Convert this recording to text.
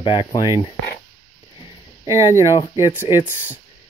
Backplane. And you know, it's